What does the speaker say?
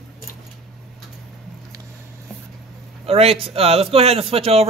All right, let's go ahead and switch over.